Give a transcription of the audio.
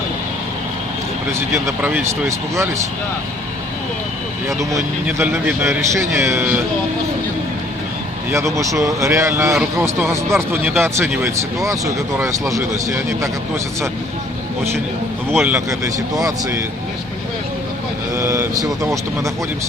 Президента, правительства испугались. Я думаю, недальновидное решение. Я думаю, что реально руководство государства недооценивает ситуацию, которая сложилась, и они так относятся очень вольно к этой ситуации. В силу того, что мы находимся